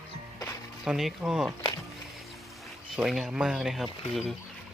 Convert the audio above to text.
ตอนนี้ก็ สวยงามมากนะครับ คือ